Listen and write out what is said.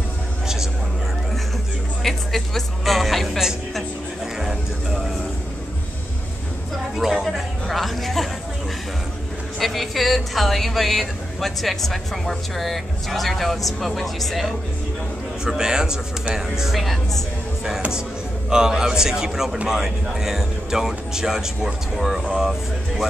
Which isn't one word, but it'll do. It was a little hyphen. And wrong. Wrong. Yeah, go with that. If you could tell anybody what to expect from Warped Tour, do's or don'ts, what would you say? For bands or for fans? Fans. Fans. I would say keep an open mind and don't judge Warped Tour off what